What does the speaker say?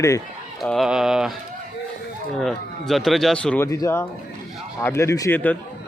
जत्रेच्या सुरुवातीच्या आदल्या दिवशी येतात.